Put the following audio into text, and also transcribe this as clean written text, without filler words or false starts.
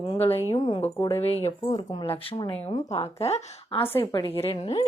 உங்களையும் உங்கள் கூடவே எப்போ இருக்கும் லக்ஷ்மணையும் பார்க்க ஆசைப்படுகிறேன்னு.